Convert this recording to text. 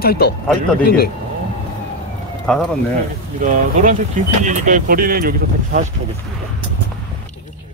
다 있다. 다 있다, 네 개. 다 살았네. 알겠습니다. 노란색 중핀이니까 거리는 여기서 140 보겠습니다.